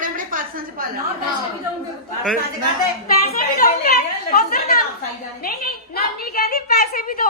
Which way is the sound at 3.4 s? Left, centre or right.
Left.